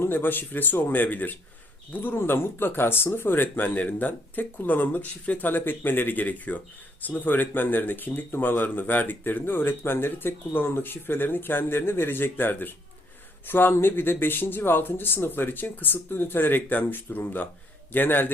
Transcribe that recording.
EBA şifresi olmayabilir. Bu durumda mutlaka sınıf öğretmenlerinden tek kullanımlık şifre talep etmeleri gerekiyor. Sınıf öğretmenlerine kimlik numaralarını verdiklerinde öğretmenleri tek kullanımlık şifrelerini kendilerine vereceklerdir. Şu an MEBİ'de 5. ve 6. sınıflar için kısıtlı üniteler eklenmiş durumda. Genelde